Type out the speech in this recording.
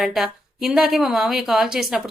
ఇందాకే మా మామయ్య కాల్ చేసినప్పుడు.